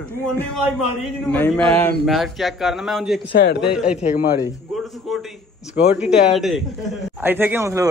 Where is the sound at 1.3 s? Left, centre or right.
Centre.